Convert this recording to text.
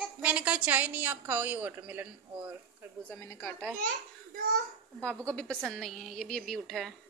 मैंने कहा चाय नहीं, आप खाओ ये वाटरमेलन और खरबूजा मैंने काटा है। बाबू को भी पसंद नहीं है, ये भी अभी उठा है।